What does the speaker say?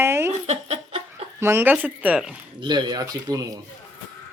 મંગલસૂત્ર. લે, આ ચીકુનું.